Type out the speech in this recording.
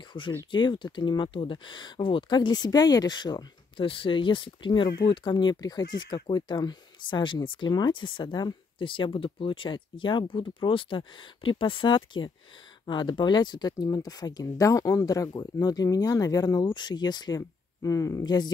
Уже людей вот эта нематода. Вот, как для себя я решила. То есть, если, к примеру, будет ко мне приходить какой-то саженец клематиса, да, то есть я буду получать, я буду просто при посадке добавлять вот этот нематофагин. Да, он дорогой, но для меня, наверное, лучше, если я сделаю.